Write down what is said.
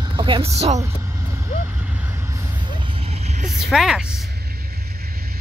Okay, I'm solid. This is fast.